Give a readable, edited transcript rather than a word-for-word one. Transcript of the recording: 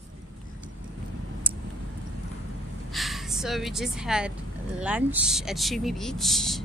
So we just had lunch at Shumi Beach.